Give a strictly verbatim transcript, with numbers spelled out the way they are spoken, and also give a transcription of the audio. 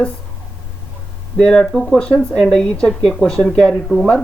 There are two questions and each question carry two mark.